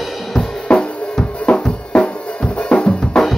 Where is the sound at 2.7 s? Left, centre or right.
Centre.